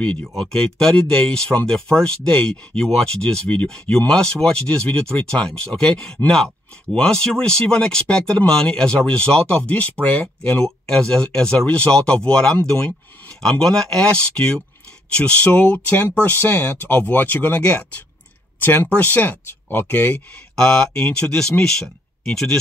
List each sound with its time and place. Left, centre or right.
0.2 s speech: centre
18.6 s speech: left
20.5 s speech: centre